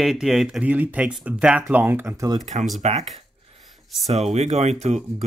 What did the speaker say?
88 really takes that long until it comes back. So we're going to